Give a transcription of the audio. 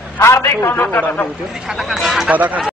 हार्दिक अनुरोध गर्दछौँ।